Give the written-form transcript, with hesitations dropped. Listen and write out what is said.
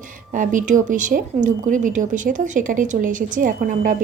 BDO অফিসে, Dhupguri BDO অফিসে। তো সেখানেই চলে এসেছি। এখন আমরা।